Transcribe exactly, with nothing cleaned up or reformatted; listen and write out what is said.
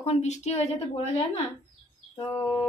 কখন বৃষ্টি হয়ে যেতে বলা যায় না। তো।